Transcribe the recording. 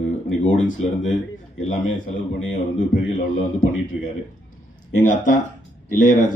இன்னைக்கு ஹோர்டிங்ஸ்லேருந்து எல்லாமே செலவு பண்ணி அவர் வந்து பெரிய லெவலில் வந்து பண்ணிகிட்ருக்காரு. எங்கள் அத்தான் இளையராஜா.